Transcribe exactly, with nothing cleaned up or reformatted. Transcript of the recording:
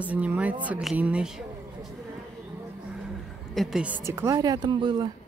Занимается глиной. Это из стекла рядом было.